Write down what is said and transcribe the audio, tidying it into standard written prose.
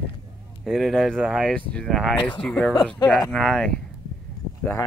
Hit it as the highest you've ever gotten high. The